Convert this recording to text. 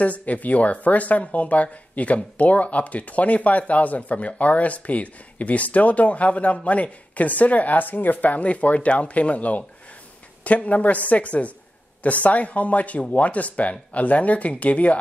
If you are a first-time homebuyer, you can borrow up to $25,000 from your RRSPs. If you still don't have enough money, consider asking your family for a down payment loan. Tip number 6 is decide how much you want to spend. A lender can give you an